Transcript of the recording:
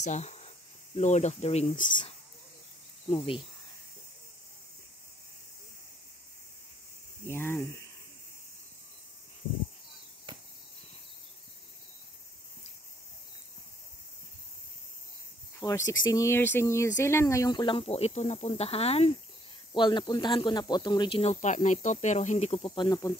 Sa Lord of the Rings movie. Yan. For 16 years in New Zealand, ngayon ko lang po ito napuntahan. Well, napuntahan ko na po itong regional park na ito, pero hindi ko po pa napuntahan.